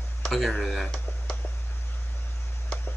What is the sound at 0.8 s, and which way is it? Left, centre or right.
Tick, centre.